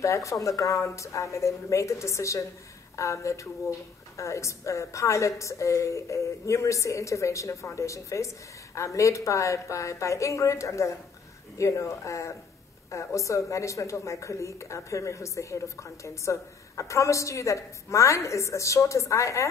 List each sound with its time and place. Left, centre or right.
0.0 s a woman's voice: left